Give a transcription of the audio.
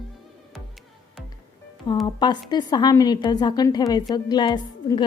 5 ते 6 मिनिटं झाकण ठेवायचं.